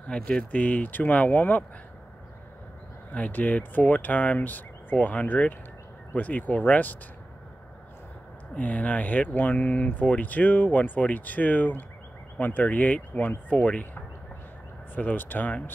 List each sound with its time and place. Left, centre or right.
0.1 s speech: centre
3.1 s speech: left
8.5 s speech: left